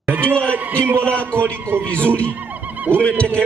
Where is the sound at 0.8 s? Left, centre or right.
Right.